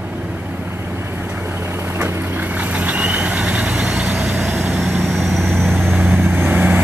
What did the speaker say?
(no speech)